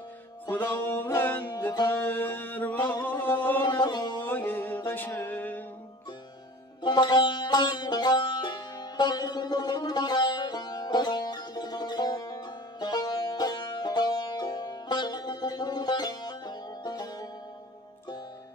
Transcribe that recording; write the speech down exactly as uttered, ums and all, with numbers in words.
خداوند پروانه های قشنگ.